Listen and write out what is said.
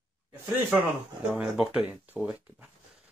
Jag är fri från honom. Jag är borta i 2 veckor bara.